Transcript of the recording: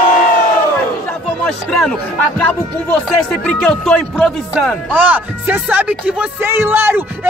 Mas eu já vou mostrando, acabo com você sempre que eu tô improvisando. Ó, cê sabe que você é hilário.